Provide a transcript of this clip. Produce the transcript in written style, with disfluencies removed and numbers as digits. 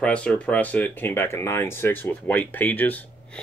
Presser, press it, came back a 9.6 with white pages.